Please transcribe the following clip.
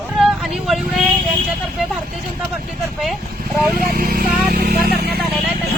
आणि वळिवडे यांच्यातर्फे, भारतीय जनता पार्टीतर्फे राहुल गांधींचा सत्कार करण्यात आलेला आहे. त्यांना.